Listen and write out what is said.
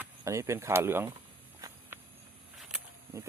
อันนี้เป็นขาเหลือง นี่